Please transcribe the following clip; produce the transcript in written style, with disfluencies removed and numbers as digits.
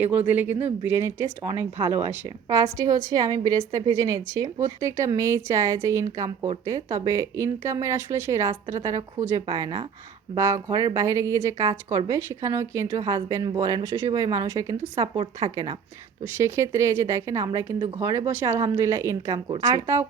এগুলো দিলে কিন্তু বিরিয়ানির টেস্ট অনেক ভালো আসে। ফার্স্টই হচ্ছে আমি বেরেস্তা ভেজে নিচ্ছি। প্রত্যেকটা মেয়ে চায় যে ইনকাম করতে, তবে ইনকামের আসলে সেই রাস্তাটা তারা খুঁজে পায় না, বা ঘরের বাইরে গিয়ে যে কাজ করবে সেখানেও কিন্তু হাজব্যান্ড বলেন বা শ্বশুরবাড়ির মানুষের কিন্তু সাপোর্ট থাকে না। তো সেক্ষেত্রে এই যে দেখেন আমরা কিন্তু ঘরে বসে আলহামদুলিল্লাহ ইনকাম করছি, আর তাও।